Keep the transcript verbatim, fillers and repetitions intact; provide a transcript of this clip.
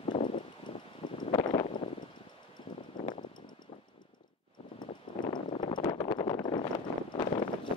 (no speech)